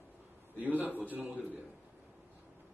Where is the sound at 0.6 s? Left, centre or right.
Right.